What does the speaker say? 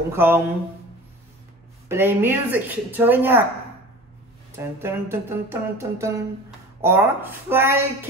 Cũng không. Play music, chơi nhạc. Or fly.